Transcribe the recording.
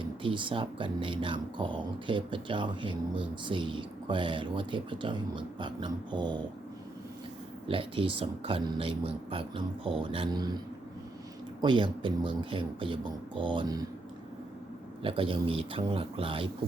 ที่ทราบกันในนามของเทพเจ้าแห่งเมืองสี่แควหรือว่าเทพเจ้าแห่งเมืองปากน้ำโพ และที่สำคัญในเมืองปากน้ำโพนั้น ก็ยังเป็นเมืองแห่งพยาบังกร และก็ยังมีทั้งหลากหลายภู